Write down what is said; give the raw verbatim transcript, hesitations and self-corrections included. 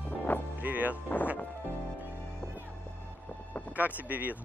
Привет. Как тебе вид?